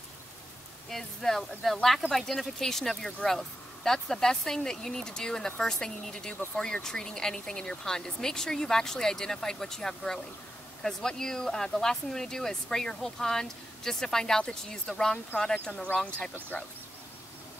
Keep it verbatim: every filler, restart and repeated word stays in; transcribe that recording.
Is the, the lack of identification of your growth. That's the best thing that you need to do, and the first thing you need to do before you're treating anything in your pond is make sure you've actually identified what you have growing. Because what you, uh, the last thing you wanna do is spray your whole pond just to find out that you used the wrong product on the wrong type of growth.